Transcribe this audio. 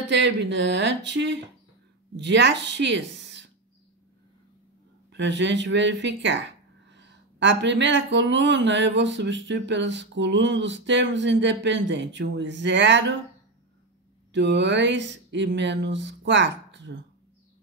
Determinante de AX, para a gente verificar. A primeira coluna eu vou substituir pelas colunas dos termos independentes, 1 e 0, 2 e menos 4.